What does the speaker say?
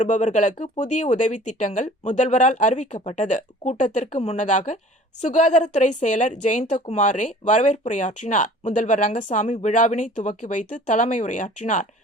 வருபவர்களுக்கு புதிய உதவி திட்டங்கள் முதல்வரால் அறிவிக்கப்பட்டது. கூட்டத்திற்கு முன்னதாக சுகாதாரத்துறை செயலர் ஜெயந்தகுமார் ரே வரவேற்புரையாற்றினார். முதல்வர் ரங்கசாமி விழாவினை துவக்கி வைத்து தலைமை உரையாற்றினார்.